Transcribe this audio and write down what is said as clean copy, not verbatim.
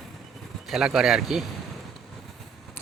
খেলা করে আর কি।